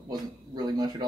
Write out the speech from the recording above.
Wasn't really much at all.